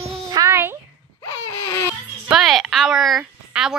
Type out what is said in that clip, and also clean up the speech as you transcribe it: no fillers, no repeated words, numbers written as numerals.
Hi. But our